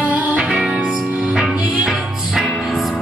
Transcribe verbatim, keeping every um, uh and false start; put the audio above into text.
Needing to be.